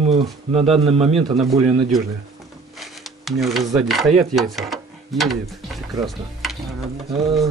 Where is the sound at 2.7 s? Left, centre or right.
Centre.